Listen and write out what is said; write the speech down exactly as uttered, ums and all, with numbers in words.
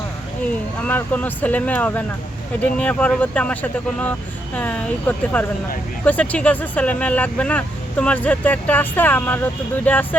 ই আমার কোনো ছেলে মেয়ে হবে না, এটি নিয়ে পরবর্তী আমার সাথে কোনো ই করতে পারবেন না। কইছে ঠিক আছে, ছেলে মেয়ে লাগবে না, তোমার যেহেতু একটা আছে, আমারও তো দুইটা আছে।